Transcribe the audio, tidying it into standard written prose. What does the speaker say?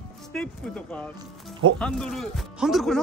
ステップとかハンドル。ハンドルこれ。